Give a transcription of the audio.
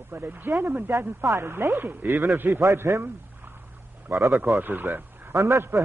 But a gentleman doesn't fight a lady. Even if she fights him? What other course is there? Unless perhaps.